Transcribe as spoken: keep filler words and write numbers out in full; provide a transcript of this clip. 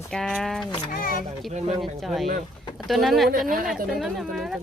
กันตัวจิ๊บตัวจะจ่อยตัวนั้นน่ะตัวนั้นน่ะตัวนั้นน่ะมาแล้ว